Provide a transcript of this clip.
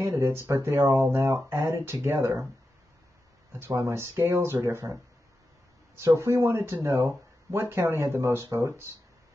Candidates, but they are all now added together. That's why my scales are different. So if we wanted to know what county had the most votes,